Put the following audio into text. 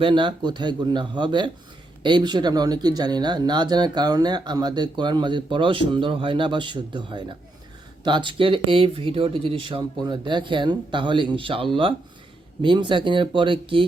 না, কোথায় গুন্না হবে, এই বিষয়টা আমরা অনেকেই জানি না। না জানার কারণে আমাদের কোরআন মাজিদ পড়াও সুন্দর হয় না বা শুদ্ধ হয় না। তো আজকের এই ভিডিওটি যদি সম্পূর্ণ দেখেন তাহলে ইনশাআল্লাহ মিম সাকিনের পরে কি